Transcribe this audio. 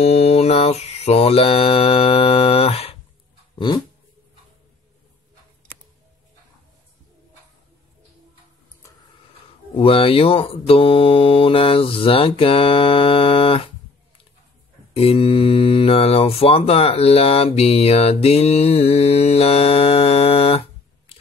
Shalah. Wa yu'tuna zakah. Innal fadla biyadillah.